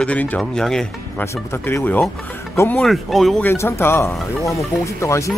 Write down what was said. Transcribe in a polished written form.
드린 점 양해 말씀 부탁드리고요. 건물 요거 괜찮다, 요거 한번 보고 싶다, 관심.